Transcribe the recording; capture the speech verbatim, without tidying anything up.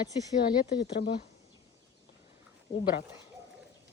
А ці фіолетові треба убрати.